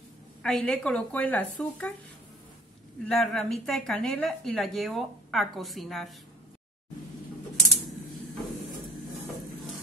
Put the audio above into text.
Ahí le coloco el azúcar, la ramita de canela y la llevo a cocinar.